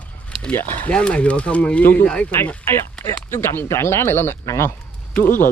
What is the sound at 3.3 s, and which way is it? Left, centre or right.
Speech, left.